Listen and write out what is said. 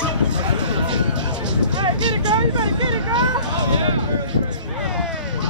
Hey, get it, girl. You better get it, girl.